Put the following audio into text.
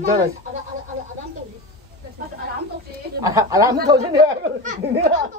ꯑꯔꯥꯝ ꯇꯧꯁꯤ꯫ ꯑꯔꯥꯝ ꯇꯧꯁꯤꯅꯦ꯫